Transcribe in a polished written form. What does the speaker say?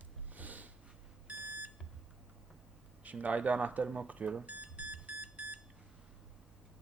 Şimdi ID anahtarımı okutuyorum.